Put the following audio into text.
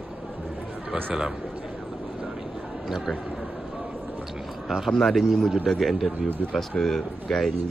Wasalaam. Ok, waaw, xam naa dañuy mujj dëgg interview bi parce que gars yi ñu.